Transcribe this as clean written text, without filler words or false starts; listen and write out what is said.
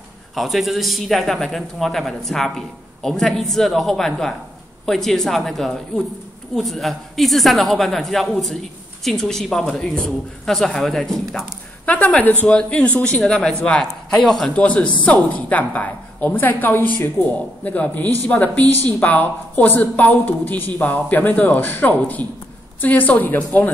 好，所以这是携带蛋白跟通道蛋白的差别。我们在1至2的后半段会介绍那个物质，1至3的后半段介绍物质进出细胞膜的运输，那时候还会再提到。那蛋白质除了运输性的蛋白之外，还有很多是受体蛋白。我们在高一学过，那个免疫细胞的 B 细胞或是胞毒 T 细胞，表面都有受体，这些受体的功能。